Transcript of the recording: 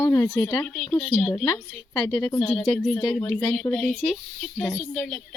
কেমন হয়েছে এটা? খুব সুন্দর না? সাইডে এরকম zigzag zigzag design করে দিয়েছি, ব্যাস।